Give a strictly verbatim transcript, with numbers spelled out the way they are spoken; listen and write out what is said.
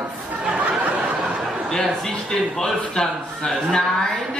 Der sich den Wolf tanzt, heißt Nein,